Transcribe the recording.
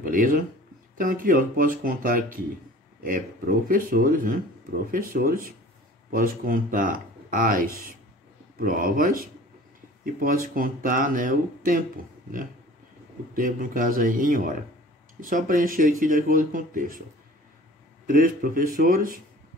Beleza? Então aqui, ó, eu posso contar aqui é professores, né? Professores. Posso contar as provas e posso contar, né, o tempo, né? O tempo, no caso aí, em hora. E só preencher aqui de acordo com o texto. Três professores.